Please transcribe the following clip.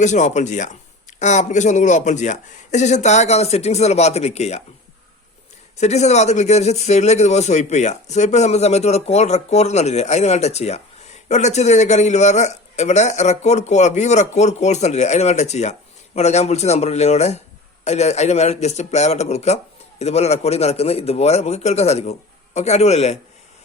Application open ചെയ്യുക. ആ application ഒന്നും കൂടി ഓപ്പൺ ചെയ്യുക. അതിനുശേഷം താഴെ കാണുന്ന സെറ്റിംഗ്സ് എന്നുള്ള ഭാഗത്ത് ക്ലിക്ക് ചെയ്യുക. സെറ്റിംഗ്സ് എന്ന ഭാഗത്ത് ക്ലിക്ക് ചെയ്തതിന് ശേഷം സൈഡിലേക്ക് ഇതുപോലെ സ്വൈപ്പ് ചെയ്യുക. സ്വൈപ്പ് ചെയ്യുന്ന സമയത്ത് ഇവിടെ കോൾ റെക്കോർഡ് എന്നുണ്ടില്ലേ, അതിന് മേലെ ടച്ച് ചെയ്യുക. ഇവിടെ ടച്ച് ചെയ്ത് കഴിഞ്ഞാൽ വേറെ ഇവിടെ record call, view record calls ഉണ്ടല്ലേ, അതിന് മേലെ ടച്ച് ചെയ്യുക. ഇവിടെ ഞാൻ വിളിച്ച നമ്പർ ഇല്ലേ ഇവിടെ, അതിന് മേലെ just play button കൊടുക്കുക. ഇതുപോലെ റെക്കോർഡിങ് നടക്കുന്നത് ഇതുപോലെ നമുക്ക് കേൾക്കാൻ സാധിക്കും. ഓക്കെ, അടിപൊളിയല്ലേ?